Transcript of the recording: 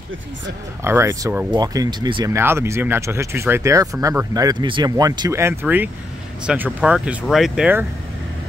All right, so we're walking to the museum now. The Museum of Natural History is right there. Remember, Night at the Museum 1, 2, and 3. Central Park is right there.